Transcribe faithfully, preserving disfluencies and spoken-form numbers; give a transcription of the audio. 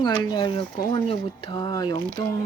관리하려고 오늘부터 영동.